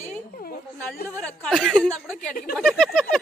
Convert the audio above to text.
நல்லவரை கழுவி கூட கிடைக்க மாட்டேங்குது.